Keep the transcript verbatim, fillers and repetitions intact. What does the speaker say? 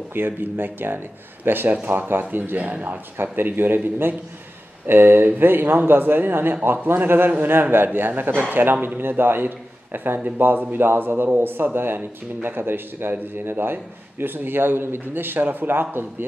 Okuyabilmek yani beşer takatince yani hakikatleri görebilmek. Ee, ve İmam Gazali'nin hani akla ne kadar önem verdiği, her ne kadar kelam ilmine dair efendim bazı mülahazaları olsa da yani kimin ne kadar iştigal edeceğine dair biliyorsunuz İhya-i Ulumuddin'de Şereful Akıl diye.